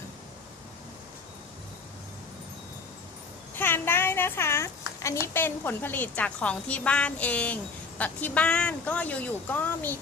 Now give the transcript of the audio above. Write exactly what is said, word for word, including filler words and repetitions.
ทานได้นะคะ อันนี้เป็นผลผลิตจากของที่บ้านเอง ที่บ้านก็อยู่ๆก็มี